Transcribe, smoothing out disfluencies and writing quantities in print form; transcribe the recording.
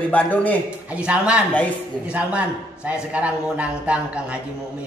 Di Bandung nih. Haji Salman, guys. Haji Salman, saya sekarang mau nantang Kang Haji Mu'min.